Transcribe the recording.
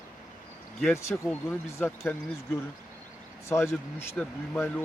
Gerçek olduğunu bizzat kendiniz görün. Sadece bu işler duymayla